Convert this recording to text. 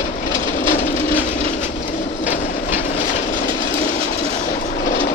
(no speech)